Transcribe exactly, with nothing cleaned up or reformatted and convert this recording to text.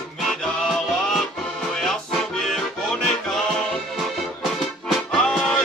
Mi dala, to ja sobie ponechám. A